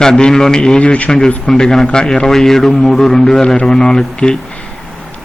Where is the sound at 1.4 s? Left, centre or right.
Centre.